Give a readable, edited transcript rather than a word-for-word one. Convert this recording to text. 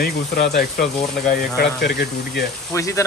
नहीं घुस रहा था, एक्स्ट्रा जोर लगाया, कड़क करके टूट गया। वो इसी तरह।